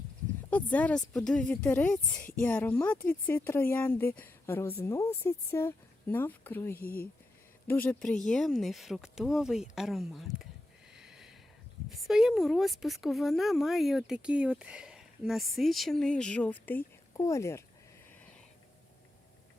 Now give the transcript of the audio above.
От зараз подув вітерець, і аромат від цієї троянди розноситься навкруги. Дуже приємний фруктовий аромат. В своєму розпуску вона має отакий от насичений жовтий колір.